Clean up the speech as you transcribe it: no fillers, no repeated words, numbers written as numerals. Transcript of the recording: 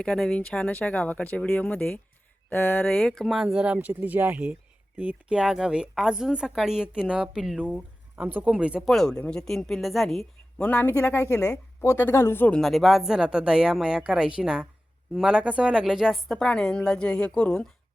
एका नवीन छान अशा गावाकडच्या व्हिडिओमध्ये. तर एक मांजर आमच्यातली जी आहे ती इतकी आगावे. अजून सकाळी एक तिनं पिल्लू आमचं कोंबडीचं पळवलं, म्हणजे 3 पिल्लं झाली. म्हणून आम्ही तिला काय केलं आहे, पोत्यात घालून सोडून आले. बाद झाला आता दया माया करायची ना. मला कसं व्हायला लागलं, जास्त प्राण्यांना जे हे करून.